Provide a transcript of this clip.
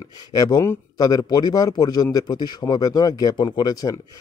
এবং তাদের পরিবার পরিজনদের প্রতি সমবেদনা জ্ঞাপন করেছেন।